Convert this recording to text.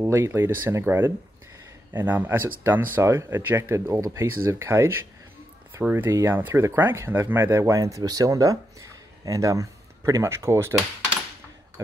Completely disintegrated, and as it's done so, ejected all the pieces of cage through the crank, and they've made their way into the cylinder, and pretty much caused a